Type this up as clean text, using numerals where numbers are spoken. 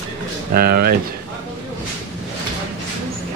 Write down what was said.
All right.